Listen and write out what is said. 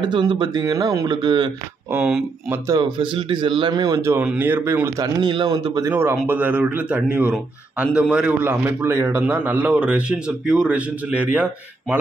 அடுத்து வந்து பார்த்திங்கன்னா உங்களுக்கு மற்ற ஃபெசிலிட்டிஸ் எல்லாமே கொஞ்சம் நியர்பை. உங்களுக்கு தண்ணியெலாம் வந்து பார்த்திங்கன்னா ஒரு 50-60 அடியில் தண்ணி வரும். அந்த மாதிரி உள்ள அமைப்புள்ள இடம் தான். நல்ல ஒரு residential, pure residential area. மழை.